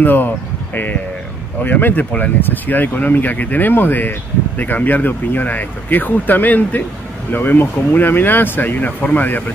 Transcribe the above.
Obviamente por la necesidad económica que tenemos de cambiar de opinión a esto, que justamente lo vemos como una amenaza y una forma de apretar.